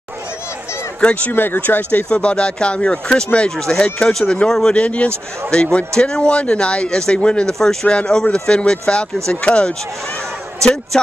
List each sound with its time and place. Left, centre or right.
1.3 s a man's voice: left; by 4.7 s centre
4.7 s a man's voice: left